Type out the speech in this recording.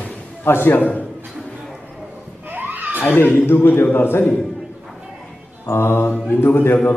80,000। अहिले हिन्दूको देवदार छ नि, हिन्दूको देवदार।